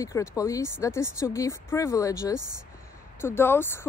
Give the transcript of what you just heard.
Secret police, that is to give privileges to those who